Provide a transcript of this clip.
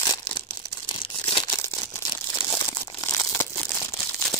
(no speech)